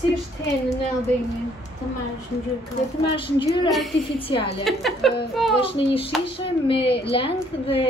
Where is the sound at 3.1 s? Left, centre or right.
Centre.